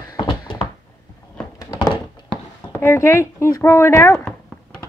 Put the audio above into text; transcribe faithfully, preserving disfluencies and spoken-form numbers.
Okay, he's rolling out.